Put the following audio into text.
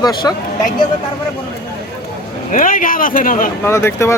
দর্শক, আপনারা দেখতে।